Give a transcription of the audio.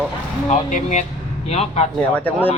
เขาเต็มเม็ดที่เขาคัด เนี่ยว่าจักหมื่น